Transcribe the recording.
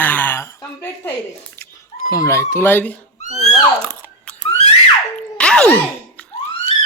Complete થઈ રહી. કોણ લાવી? તું લાવી દી? આવ.